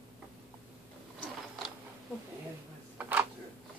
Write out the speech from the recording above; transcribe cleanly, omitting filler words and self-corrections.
And my sister.